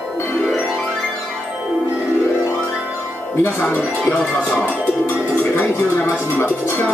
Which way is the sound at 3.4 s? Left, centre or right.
Left.